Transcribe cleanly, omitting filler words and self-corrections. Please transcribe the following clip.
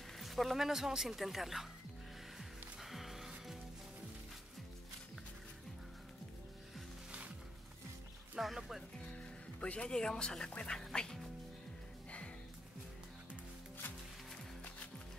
Por lo menos vamos a intentarlo. No, no puedo. Pues ya llegamos a la cueva. ¡Ay!